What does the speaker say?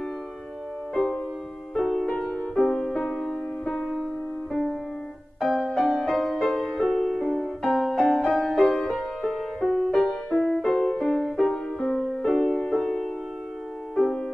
(no speech)